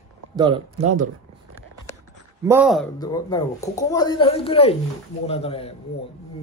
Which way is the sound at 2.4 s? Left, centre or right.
Centre.